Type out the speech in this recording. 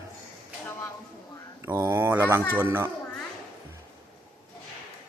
ระวังหัว อ๋อ ระวังชนเนาะ